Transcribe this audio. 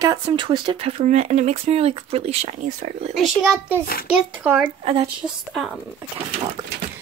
Got some Twisted Peppermint, and it makes me like really shiny, so I really like it. And she got this gift card. That's just a catalog.